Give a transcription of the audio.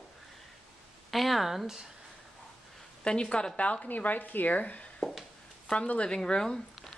And then you've got a balcony right here from the living room.